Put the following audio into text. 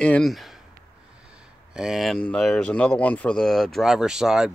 In, and there's another one for the driver's side.